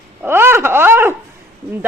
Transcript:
Oh.